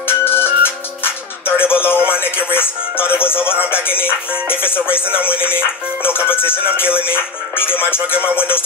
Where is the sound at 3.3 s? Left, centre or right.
Left.